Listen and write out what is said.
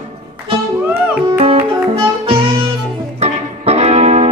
(no speech)